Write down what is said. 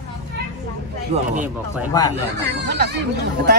ลวก นี่บอกไฟ ว่า แต่